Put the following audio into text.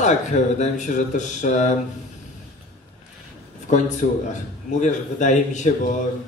Tak, wydaje mi się, że też w końcu, mówię, że wydaje mi się, bo